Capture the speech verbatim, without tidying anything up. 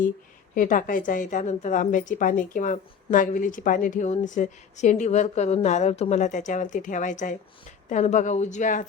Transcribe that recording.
हे टाकायचं आहे. त्यानंतर आंब्याची पाने किंवा नागवेलीची पाने ठेवून शे शेंडी वर करून नारळ तुम्हाला त्याच्यावरती ठेवायचा आहे. त्यानंतर बघा, उजव्या हात.